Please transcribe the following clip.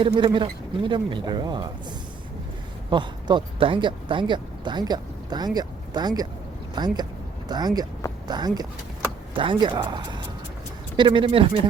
밀어, 밀어, 밀어, 밀어, 밀어. 또 당겨, 당겨, 당겨, 당겨, 당겨, 당겨, 당겨, 당겨, 당겨. 밀어, 밀어, 밀어, 밀어.